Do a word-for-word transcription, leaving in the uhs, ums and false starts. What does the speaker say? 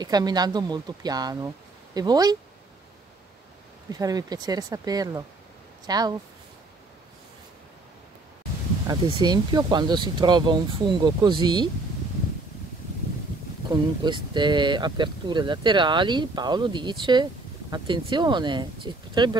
E camminando molto piano. E voi? Mi farebbe piacere saperlo. Ciao! Ad esempio, quando si trova un fungo così, con queste aperture laterali, Paolo dice: attenzione, ci potrebbero